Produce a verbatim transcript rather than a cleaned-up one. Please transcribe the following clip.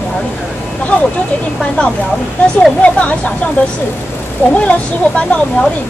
苗栗，然后我就决定搬到苗栗。但是我没有办法想象的是，我为了石虎搬到苗栗。